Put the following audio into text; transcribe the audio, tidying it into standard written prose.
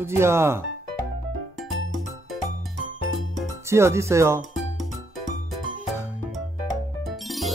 수지야. 지혜 어디 있어요?